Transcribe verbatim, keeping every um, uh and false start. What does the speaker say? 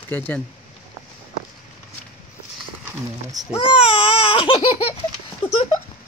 Ka dyan. Yeah, what's this?